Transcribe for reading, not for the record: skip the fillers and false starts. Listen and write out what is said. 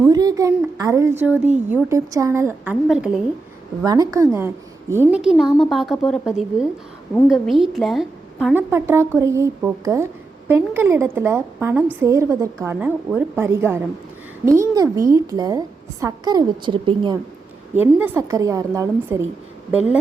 Murugan Aruljothi YouTube channel அன்பர்களே வணக்கங்க. இன்றைக்கி நாம் பார்க்க போகிற பதிவு, உங்கள் வீட்டில் பணப்பற்றாக்குறையை போக்க பெண்களிடத்தில் பணம் சேருவதற்கான ஒரு பரிகாரம். நீங்கள் வீட்டில் சர்க்கரை வச்சுருப்பீங்க, எந்த சர்க்கரையாக இருந்தாலும் சரி, வெள்ளை.